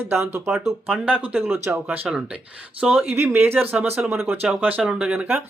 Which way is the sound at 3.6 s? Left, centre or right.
Right.